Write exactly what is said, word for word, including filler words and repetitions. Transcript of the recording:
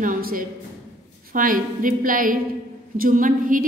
Now said. Fine, replied Jumman. He.